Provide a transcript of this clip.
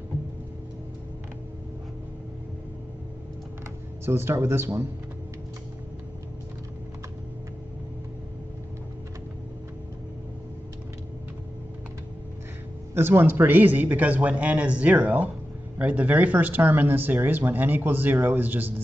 So let's start with this one. This one's pretty easy because when n is 0, right, the very first term in this series, when n equals 0, is just